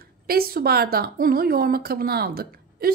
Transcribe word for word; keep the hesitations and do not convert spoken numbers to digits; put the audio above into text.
beş su bardağı unu yoğurma kabına aldık.